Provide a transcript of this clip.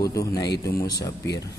Butuhna itu musafir.